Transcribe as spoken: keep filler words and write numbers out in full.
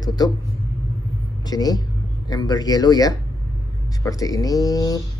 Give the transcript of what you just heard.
Tutup. Sini amber yellow ya. Seperti ini.